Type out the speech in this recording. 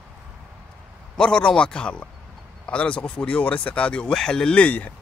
Mar horena waan ka hadlay. Waxaad arkaysaa qof wariyo waraysi qaadiyo waxa la leeyahay.